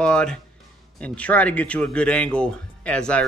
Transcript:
And try to get you a good angle as I